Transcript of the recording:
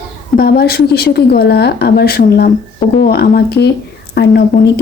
বাবার সুখী সুখী গলা আবার শুনলাম, ওগো, আমাকে আর নবনীকে।